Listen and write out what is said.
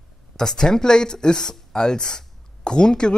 Das Template ist als Grundgerüst.